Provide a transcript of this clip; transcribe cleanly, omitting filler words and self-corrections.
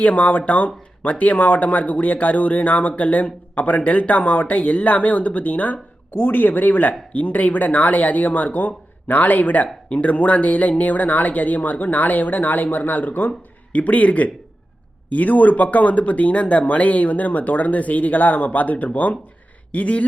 மாவட்டம், மத்திய மாவட்டமாக இருக்கக்கூடிய கரூர், நாமக்கல், அப்புறம் டெல்டா மாவட்டம் எல்லாமே வந்து பார்த்திங்கன்னா கூடிய விரைவில் இன்றை விட நாளை அதிகமாக இருக்கும். நாளை விட இன்று 3ஆம் தேதியில் இன்னைய விட நாளைக்கு அதிகமாக இருக்கும். நாளைய விட நாளை மறுநாள் இருக்கும். இப்படி இருக்குது. இது ஒரு பக்கம் வந்து பார்த்திங்கன்னா இந்த மழையை வந்து நம்ம தொடர்ந்து செய்திகளாக நம்ம பார்த்துக்கிட்டு இருப்போம். இது.